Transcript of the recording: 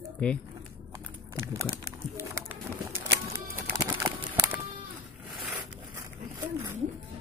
Oke, kita buka.